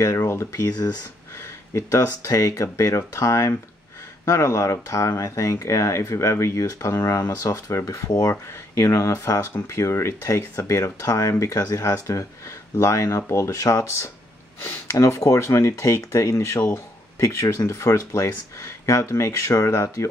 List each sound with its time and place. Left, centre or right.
0.0 s speech: left
1.7 s speech: left